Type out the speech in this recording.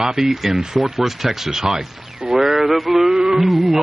Bobby in Fort Worth, Texas. Hi. Where the blue.